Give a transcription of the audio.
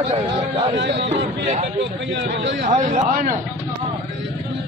ها نه.